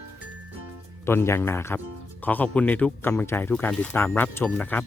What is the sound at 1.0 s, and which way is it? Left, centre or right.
Speech, centre.